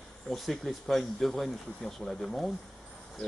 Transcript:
On sait que l'Espagne devrait nous soutenir sur la demande.